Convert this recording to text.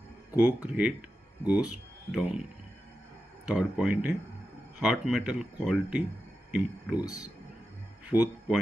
Coke rate goes down. Third point, hot metal quality improves. Fourth point.